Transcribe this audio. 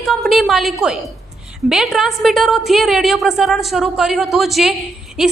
Company માલિકોએ બે ટ્રાન્સમીટરોથી radio પ્રસારણ શરૂ કર્યું હતું, જે.